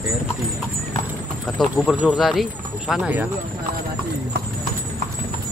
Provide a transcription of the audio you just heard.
Kantor gubernur tadi, sana ya. Sana tadi.